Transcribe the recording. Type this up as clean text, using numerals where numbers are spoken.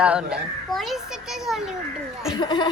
Police கிட்ட சொல்லி விட்டுருங்க.